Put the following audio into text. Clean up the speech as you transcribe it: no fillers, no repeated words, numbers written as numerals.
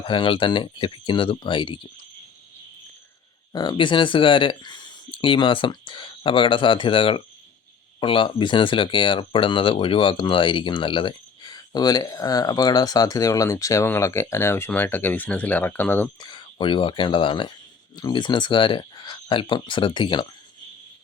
ഫലങ്ങൾ തന്നെ ലഭിക്കുന്നതും ആയിരിക്കും. ബിസിനസ്സുകാർ ഈ മാസം അപകട സാധ്യതകൾ ഉള്ള ബിസിനസ്സിലൊക്കെ ഏർപ്പെടുന്നത് ഒഴിവാക്കുന്നതായിരിക്കും നല്ലത്. അതുപോലെ അപകട സാധ്യതയുള്ള നിക്ഷേപങ്ങളൊക്കെ അനാവശ്യമായിട്ടൊക്കെ ബിസിനസ്സിൽ ഇറക്കുന്നതും ഒഴിവാക്കേണ്ടതാണ്. ബിസിനസ്സുകാർ അല്പം ശ്രദ്ധിക്കണം.